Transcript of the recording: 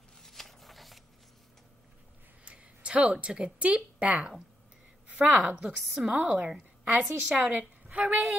Toad took a deep bow. Frog looked smaller as he shouted, "Hooray!